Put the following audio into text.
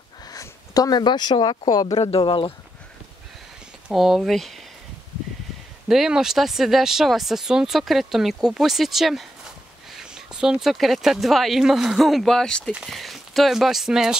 To me baš ovako obradovalo. Da vidimo šta se dešava sa suncokretom i kupusićem. Suncokreta dva ima u bašti. To je baš smešno.